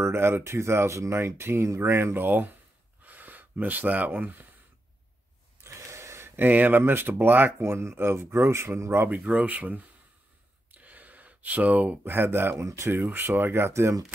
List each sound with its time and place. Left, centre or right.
0.0 s speech: right
3.0 s a sound: right
5.6 s a sound: right
6.8 s speech: right
9.1 s speech: right
12.9 s speech: right